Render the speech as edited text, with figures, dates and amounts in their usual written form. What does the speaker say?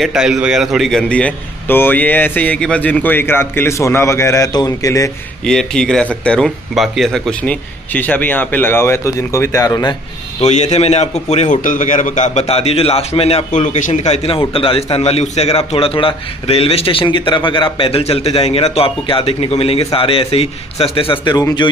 Tiles वगैरह थोड़ी गंदी है, तो ये ऐसे ही है कि बस जिनको एक रात के लिए सोना वगैरह है तो उनके लिए ये ठीक रह सकता है रूम, बाकी ऐसा कुछ नहीं। शीशा भी यहाँ पे लगा हुआ है, तो जिनको भी तैयार होना है। तो ये थे, मैंने आपको पूरे होटल वगैरह बता दिए। जो लास्ट में मैंने आपको लोकेशन दिखाई थी ना होटल राजस्थान वाली, उससे अगर आप थोड़ा थोड़ा रेलवे स्टेशन की तरफ अगर आप पैदल चलते जाएंगे ना तो आपको क्या देखने को मिलेंगे, सारे ऐसे ही सस्ते सस्ते रूम जो।